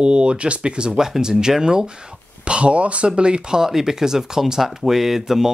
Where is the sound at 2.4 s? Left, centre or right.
Right.